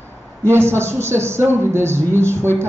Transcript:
E essa sucessão de desvios foi